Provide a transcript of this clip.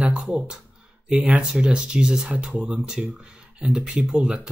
That colt?" They answered as Jesus had told them to, and the people let